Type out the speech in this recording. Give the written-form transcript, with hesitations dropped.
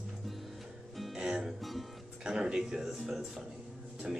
And it's kind of ridiculous, but it's funny to me.